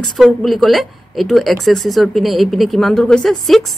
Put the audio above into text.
64 বুলি ক'লে এইটো এক্স এক্সিছৰ পিনে এইপিনে কিমান দূৰ গৈছে? 6।